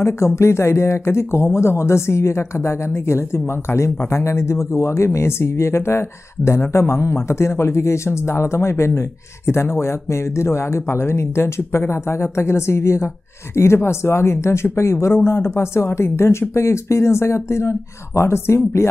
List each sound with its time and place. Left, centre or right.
0.4 s speech: left
15.2 s speech: left